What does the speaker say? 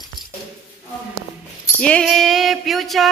ये है फ्यूचर।